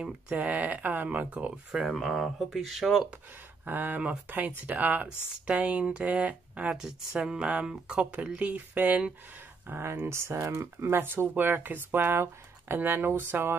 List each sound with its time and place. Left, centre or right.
0.0 s speech: centre
1.9 s speech: centre
3.6 s speech: right
6.8 s speech: centre; by 13.6 s right